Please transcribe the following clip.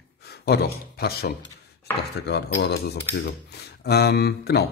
Oh doch, passt schon. Ich dachte gerade, aber das ist okay so. Genau.